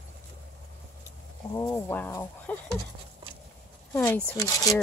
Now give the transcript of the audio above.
Oh, wow. Hi, sweet girl.